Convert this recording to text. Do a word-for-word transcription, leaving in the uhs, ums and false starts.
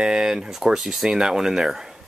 And of course you've seen that one in there.